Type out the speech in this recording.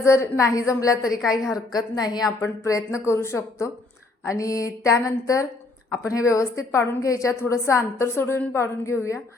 जर नाही जमल्या तरी काही हरकत नाही, आपण प्रयत्न करू शकतो. आणि त्यानंतर आपण हे व्यवस्थित पाडून घ्यायच्या, थोडंसं अंतर सोडून पाडून घेऊया.